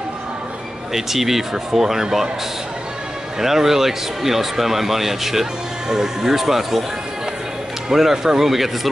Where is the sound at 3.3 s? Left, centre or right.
Centre.